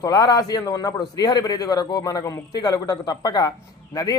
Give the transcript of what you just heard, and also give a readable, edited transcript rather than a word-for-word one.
తులారాశి యందు ఉన్నప్పుడు శ్రీహరి ప్రీతి కొరకు మనకు ముక్తి కలుగుటకు తప్పక నదీ.